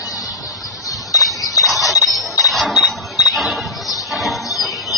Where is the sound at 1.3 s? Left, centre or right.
Left.